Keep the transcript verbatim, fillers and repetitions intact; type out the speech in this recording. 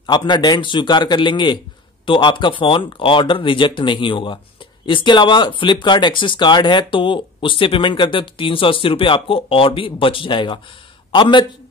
अपना डेंट स्वीकार कर लेंगे तो आपका phone order reject नहीं होगा। इसके अलावा फ्लिपकार्ट एक्सिस कार्ड है तो उससे पेमेंट करते हैं तो तीन सौ अस्सी रुपये आपको और भी बच जाएगा। अब मैं।